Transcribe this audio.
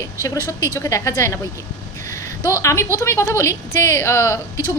সেগুলো সত্যি চোখে দেখা যায় না বইকে। তো আমি প্রথমেই কথা বলি যে কিছু।